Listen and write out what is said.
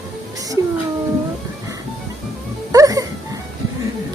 ശ്ശോ.